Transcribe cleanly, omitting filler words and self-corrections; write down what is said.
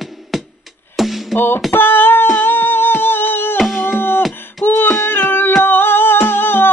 Oh,